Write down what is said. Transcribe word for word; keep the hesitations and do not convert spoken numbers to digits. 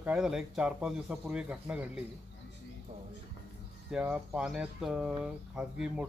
काय झालं, एक चार पाच दिवसापूर्वी एक घटना घडली. त्या पाण्यात अ, खाजगी मोटर.